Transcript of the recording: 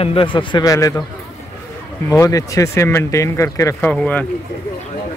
अंदर सबसे पहले तो बहुत अच्छे से मेंटेन करके रखा हुआ है।